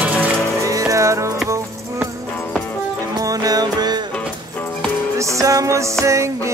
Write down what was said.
Made out of oak wood and worn out rails. The sun was singing.